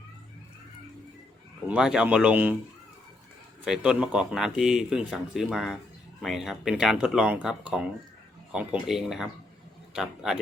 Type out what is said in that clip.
ผมว่าจะเอามาลง ใส่ต้นมะกอกน้ำที่เพิ่งสั่งซื้อมาใหม่นะครับ เป็นการทดลองครับของผมเองนะครับ กับอาจจะ